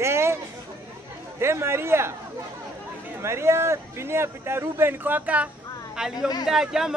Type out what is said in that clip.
De Maria. Maria binia bita Ruben koka, al yom da ja.